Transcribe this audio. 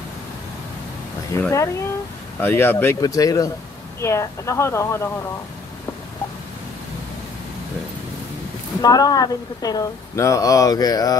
I hear like Say that again? You got baked potato? Yeah. No, hold on, hold on, hold on. No, I don't have any potatoes. No. Oh, okay.